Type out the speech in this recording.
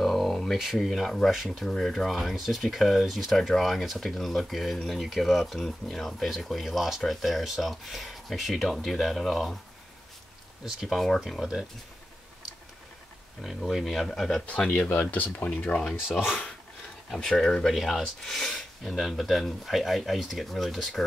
So make sure you're not rushing through your drawings. Just because you start drawing and something doesn't look good and then you give up, and you know, basically you lost right there. So make sure you don't do that at all. Just keep on working with it. I mean, believe me, I've had plenty of disappointing drawings, so I'm sure everybody has. But then I used to get really discouraged.